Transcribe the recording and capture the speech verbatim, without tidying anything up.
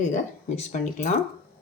இதை மிக்ஸ் பண்ணிக்கலாம்.